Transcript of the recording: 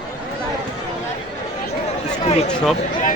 School উৎসব।